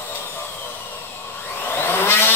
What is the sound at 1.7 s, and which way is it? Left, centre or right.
Vehicle, left.